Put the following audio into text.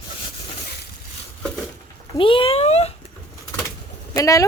เมียว เป็นไงล